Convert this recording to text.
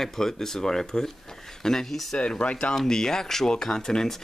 This is what I put. And then he said, write down the actual continents.